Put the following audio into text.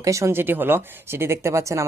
Location যেটি হলো সেটি দেখতে পাচ্ছেন।